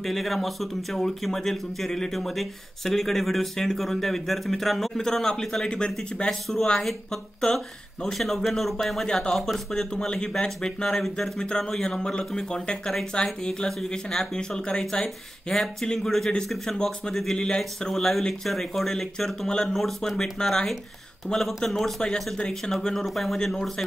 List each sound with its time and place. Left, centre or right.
0.0 s speech: centre
6.8 s speech: centre
22.0 s speech: centre